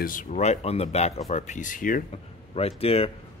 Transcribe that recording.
Is right on the back of our piece here, right there.